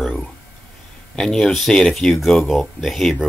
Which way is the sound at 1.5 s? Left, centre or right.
Centre.